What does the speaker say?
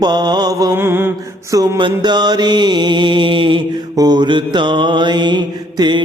பாவம் சுமந்தாரே, ஒரு தாய்.